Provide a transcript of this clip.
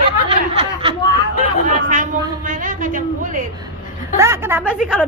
Sambung kemana kacang kulit. Nah, kenapa sih kalau